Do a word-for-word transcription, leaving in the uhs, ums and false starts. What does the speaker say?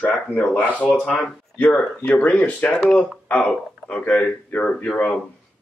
Contracting their lats all the time. You're you're bringing your scapula out, okay? Your your um.